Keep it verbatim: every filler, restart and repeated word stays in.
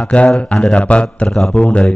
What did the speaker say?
Agar Anda dapat tergabung dari.